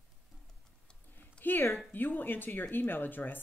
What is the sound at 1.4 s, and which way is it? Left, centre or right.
A woman's voice, left.